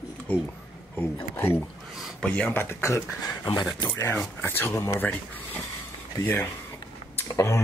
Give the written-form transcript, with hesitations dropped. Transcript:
Who? But yeah, I'm about to cook. I'm about to throw down. I told him already. But yeah.